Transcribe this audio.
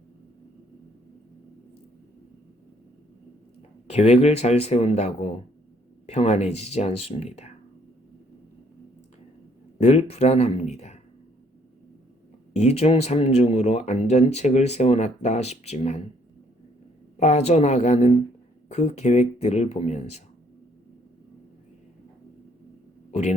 계획을 잘 세운다고 평안해지지 않습니다. 늘 불안합니다. 이중 삼중으로 안전책을 세워놨다 싶지만 빠져나가는 그 계획들을 보면서 우리는